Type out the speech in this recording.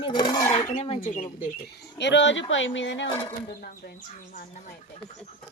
మీద వండింది అయితేనే మంచిగా తినబుద్ధి అవుతుంది. ఈ రోజు పొయ్యి మీదనే వండుకుంటున్నాం ఫ్రెండ్స్ మేము అన్నం అయితే.